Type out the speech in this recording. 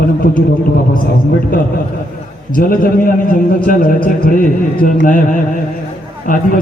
परमपूज्य डॉक्टर बाबासाहेब आंबेडकर, जलजमीन आणि जंगलच्या लढ्याचे खरे जननायक, आदिवासी.